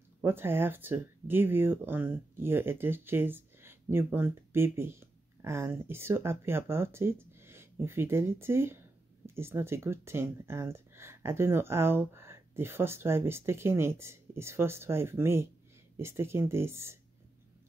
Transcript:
What I have to give you on Yul Edochie's newborn baby, and he's so happy about it. Infidelity is not a good thing, and I don't know how the first wife is taking it. His first wife, May, is taking this.